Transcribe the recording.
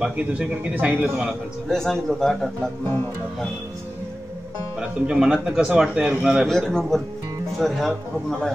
बाकी दुसरीकडे किती सांगितलं तुम्हाला खर्च? लय सांगितलं होतं, 8-8 लाख, 9-9 लाख, 10 लाख. मला तुमच्या मनातनं कसं वाटतं या रुग्णालयाबद्दल? एक नंबर सर, ह्या रुग्णालय.